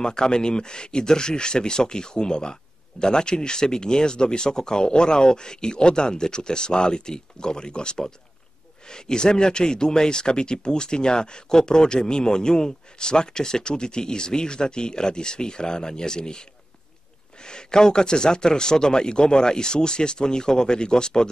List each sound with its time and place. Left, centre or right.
0.0 s speech: left